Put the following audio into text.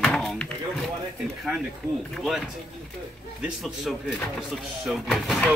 Long and kind of cool, but this looks so good. This looks so good. So.